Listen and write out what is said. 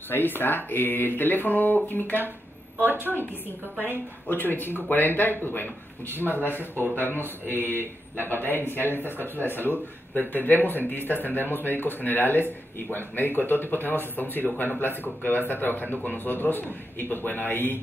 Pues ahí está, el teléfono, Química. 825-40. 825-40, y pues bueno, muchísimas gracias por darnos la pantalla inicial en estas cápsulas de salud. Tendremos dentistas, tendremos médicos generales y bueno, médico de todo tipo, tenemos hasta un cirujano plástico que va a estar trabajando con nosotros y pues bueno, ahí.